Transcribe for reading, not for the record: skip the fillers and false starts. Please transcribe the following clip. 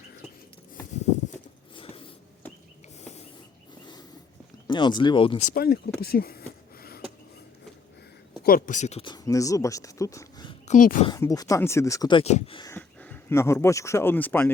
І от зліва один з спальних корпусів. В корпусі тут внизу, бачите, тут клуб був, танці, дискотеки. На горбочку ще один спальний.